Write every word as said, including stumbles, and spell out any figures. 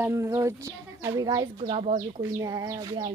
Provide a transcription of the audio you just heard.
हम रोज अभी गाइस गुलाब अभी कोई नहीं आया है, अभी आएंगे।